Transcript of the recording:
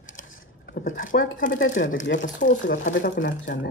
やっぱたこ焼き食べたいってなった時、やっぱソースが食べたくなっちゃうね。